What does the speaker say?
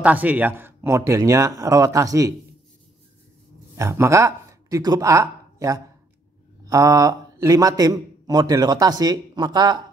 Rotasi ya, modelnya rotasi. Ya, maka di grup A ya 5 tim model rotasi, maka